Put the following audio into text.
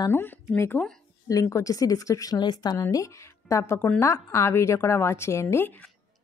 మీకు లింక్ వచ్చేసి డిస్క్రిప్షన్లో ఇస్తానండి, తప్పకుండా ఆ వీడియో కూడా వాచ్ చేయండి.